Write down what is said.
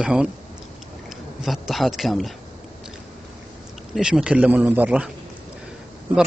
الصحون مفطحات كاملة. ليش ما كلموا من برا؟